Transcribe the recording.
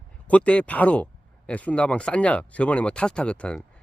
그때 바로 순나방 싼 약, 저번에 뭐 타스타 같은.